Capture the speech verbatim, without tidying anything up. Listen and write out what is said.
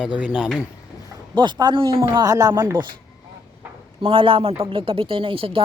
Gagawin namin. Boss, paano yung mga halaman, boss? Mga halaman, pag nagkabit tayo ng inside.